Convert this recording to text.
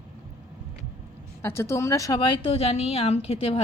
আচ্ছা, তোমরা সবাই তো জানি আম খেতে।